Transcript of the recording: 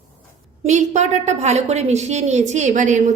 Milk পাউডারটা ভালো করে মিশিয়ে নিয়েছি। এবার এর মধ্যে